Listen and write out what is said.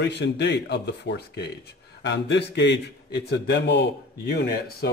Date of the ForceGauge. On this gauge, it's a demo unit, so